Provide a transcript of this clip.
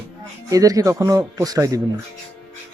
এদেরকে কখনো প্রশ্রয় দিবেন না।